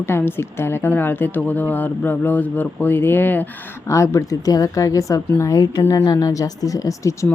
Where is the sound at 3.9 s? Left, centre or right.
Left.